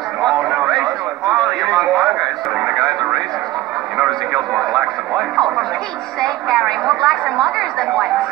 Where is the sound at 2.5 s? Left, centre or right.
Centre.